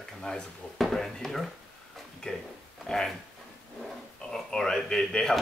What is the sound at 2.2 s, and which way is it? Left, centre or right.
Speech, centre.